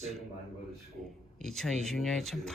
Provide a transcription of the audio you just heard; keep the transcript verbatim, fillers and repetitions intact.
이천이십 년이 참.